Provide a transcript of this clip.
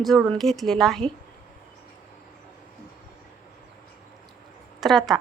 जोडून घेतलेला आहे. तर आता.